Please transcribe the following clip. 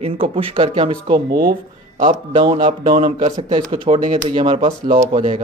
इनको पुश करके हम इसको move up down up down हम कर सकते हैं। इसको छोड़ देंगे तो ये हमारे पास लॉक हो जाएगा।